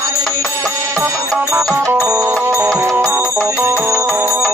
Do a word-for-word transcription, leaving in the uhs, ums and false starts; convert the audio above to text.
(no speech)